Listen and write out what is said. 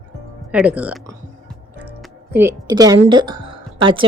എടുക്കുക. ഇനി 2 പച്ച.